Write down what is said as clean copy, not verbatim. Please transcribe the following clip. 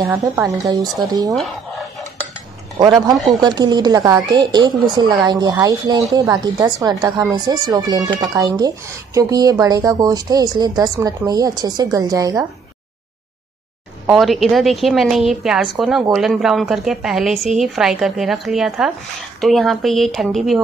यहाँ पे पानी का यूज़ कर रही हूँ। और अब हम कुकर की लीड लगा के एक विसिल लगाएंगे हाई फ्लेम पे। बाकी 10 मिनट तक हम इसे स्लो फ्लेम पे पकाएंगे, क्योंकि ये बड़े का गोश्त है इसलिए 10 मिनट में ये अच्छे से गल जाएगा। और इधर देखिए मैंने ये प्याज को ना गोल्डन ब्राउन करके पहले से ही फ्राई करके रख लिया था, तो यहाँ पे ये ठंडी भी हो।